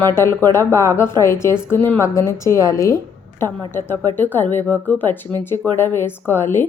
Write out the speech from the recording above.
టమాటాలు కూడా బాగా ఫ్రై చేసుకుని మగ్గనిచ్చేయాలి. టమాటాతో పాటు కరివేపాకు, పచ్చిమిర్చి కూడా వేసుకోవాలి.